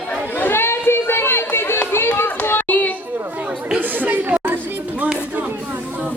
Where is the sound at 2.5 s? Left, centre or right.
Left.